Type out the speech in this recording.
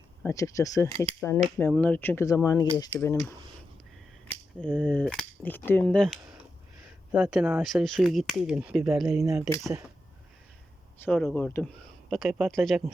Açıkçası hiç zannetmiyorum bunları çünkü zamanı geçti benim. Diktiğimde zaten ağaçları suyu gittiydi biberleri neredeyse. Sonra gördüm. Bakayım patlayacak mı?